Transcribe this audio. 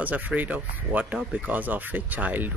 Was afraid of water because of a child.